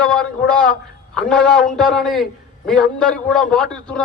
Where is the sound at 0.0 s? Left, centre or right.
Centre.